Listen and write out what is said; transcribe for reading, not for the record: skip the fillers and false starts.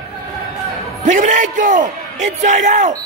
Pick up an ankle! Inside out!